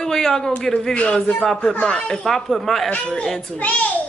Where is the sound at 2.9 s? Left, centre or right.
Left.